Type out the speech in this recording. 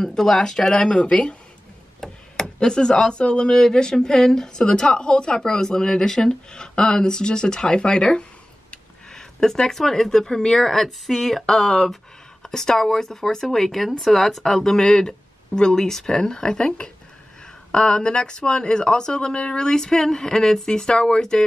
The Last Jedi movie. This is also a limited edition pin. So the whole top row is limited edition. This is just a TIE Fighter. This next one is the premiere at sea of Star Wars The Force Awakens. So that's a limited release pin, I think. The next one is also a limited release pin, and it's the Star Wars Day.